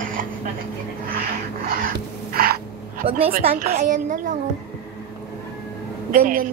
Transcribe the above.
Wag na istante, ayan na lang oh. Ganyan.